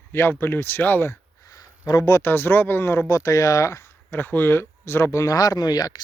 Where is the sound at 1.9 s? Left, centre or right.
Left.